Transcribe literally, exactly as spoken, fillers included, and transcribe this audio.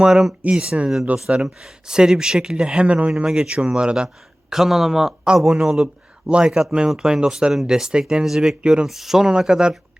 Umarım iyisinizdir dostlarım. Seri bir şekilde hemen oyunuma geçiyorum bu arada. Kanalıma abone olup like atmayı unutmayın dostlarım. Desteklerinizi bekliyorum. Sonuna kadar.